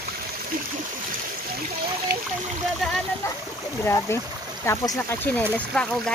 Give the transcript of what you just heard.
Ang saya guys, nang dadaanan na. Grabe. Tapos nakachinelas pa ako, guys.